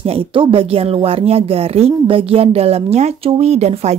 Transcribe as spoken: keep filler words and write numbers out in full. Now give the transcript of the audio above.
Itu bagian luarnya garing, bagian dalamnya chewy dan.